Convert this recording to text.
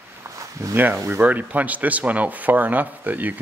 And yeah, we've already punched this one out far enough that you